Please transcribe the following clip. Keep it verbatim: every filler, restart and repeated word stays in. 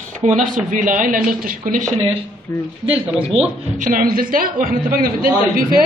هو نفسه ال V line، لأنه ال connection إيش؟ دلتا، مظبوط؟ عشان اعمل دلتا، وإحنا اتفقنا في ال delta ال V phase.